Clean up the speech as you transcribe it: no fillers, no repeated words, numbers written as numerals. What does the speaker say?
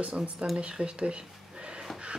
Es uns da nicht richtig.